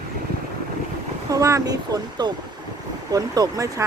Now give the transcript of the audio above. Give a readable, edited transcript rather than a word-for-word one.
เพราะว่ามีฝนตก ฝนตกเมื่อเช้า